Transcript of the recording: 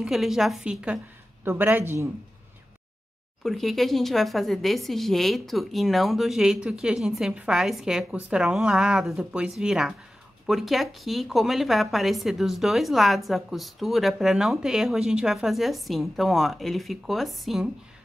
Ele já fica dobradinho. Por que que a gente vai fazer desse jeito e não do jeito que a gente sempre faz, que é costurar um lado, depois virar? Porque aqui, como ele vai aparecer dos dois lados a costura, pra não ter erro, a gente vai fazer assim. Então, ó, ele ficou assim.